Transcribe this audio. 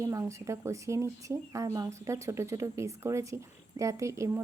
মাংসটা কষিয়ে নিচ্ছি। আর মাংসটা ছোটো ছোটো পিস করেছি যাতে এর মধ্যে।